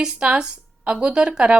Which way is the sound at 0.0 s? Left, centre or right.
Centre.